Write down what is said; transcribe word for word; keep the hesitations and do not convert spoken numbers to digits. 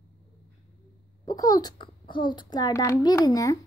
Bu koltuk koltuklardan birini.